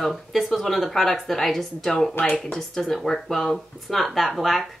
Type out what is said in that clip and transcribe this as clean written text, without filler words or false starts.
This was one of the products that I just don't like. It just doesn't work well. It's not that black.